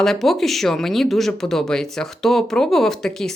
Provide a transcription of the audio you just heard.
Але поки що мені дуже подобається. Хто пробував такий